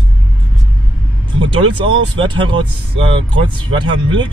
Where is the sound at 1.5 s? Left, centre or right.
Centre.